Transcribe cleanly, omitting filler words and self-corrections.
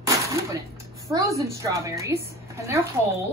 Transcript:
Open it. Frozen strawberries, and they're whole.